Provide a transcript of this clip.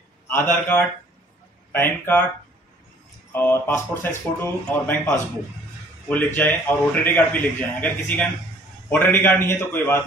आधार card, pan card और passport size photo और bank passbook वो लिख जाए और voter ID card भी लिख जाए। अगर किसी का voter ID card नहीं है तो कोई बात।